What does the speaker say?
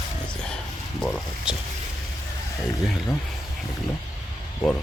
এই যে বড় হচ্ছে, এই যে হলো এগুলো বড়।